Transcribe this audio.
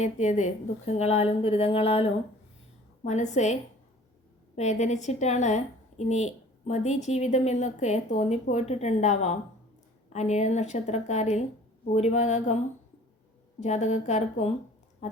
എത്തിയത്. ദുഃഖങ്ങളാലും ദുരിതങ്ങളാലും മനസ്സ് വേദനിച്ചിട്ടാണ് ഇനി മതി ജീവിതം എന്നൊക്കെ തോന്നിപ്പോയിട്ടുണ്ടാവാം. അനിഴ നക്ഷത്രക്കാരിൽ ഭൂരിഭാഗം ജാതകക്കാർക്കും.